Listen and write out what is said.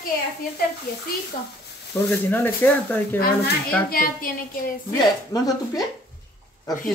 Que asiente el piecito. Porque si no le queda, entonces hay que llevarlo Ajá, él ya tiene que decir. Bien, ¿dónde está tu pie? Aquí.